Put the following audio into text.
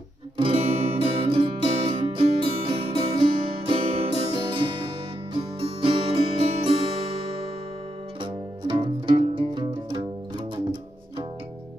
(no speech)